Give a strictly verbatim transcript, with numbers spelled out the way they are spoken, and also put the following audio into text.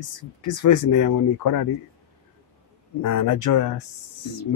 Peace Voice nagira ngo ni korali na na Joyous.